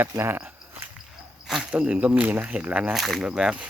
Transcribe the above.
นะฮะ อ่ะต้นอื่นก็มีนะเห็นแล้วนะเห็นแวบๆ